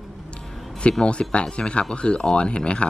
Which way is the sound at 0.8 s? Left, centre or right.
Left.